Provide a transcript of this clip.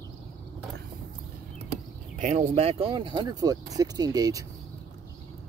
Panels back on, 100 foot, 16 gauge.